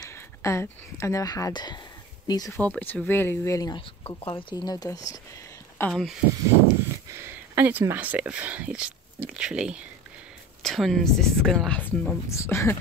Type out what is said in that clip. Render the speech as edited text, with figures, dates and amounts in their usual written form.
I've never had these before, but it's really, really nice, good quality, no dust. And it's massive. It's literally tons. This is going to last months.